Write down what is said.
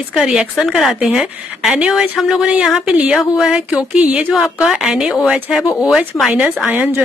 इसका रिएक्शन कराते हैं। NaOH हम लोगों ने यहाँ पे लिया हुआ है क्योंकि ये जो आपका NaOH है वो OH- आयन जो